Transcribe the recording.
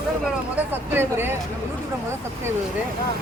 முதல் சப்ஸ்கிரைபரு, நம்ம யூடியூப்ல முதல் சப்ஸ்கிரைபரு.